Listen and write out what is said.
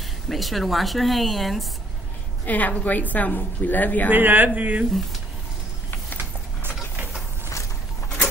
Make sure to wash your hands. And have a great summer. We love y'all. We love you.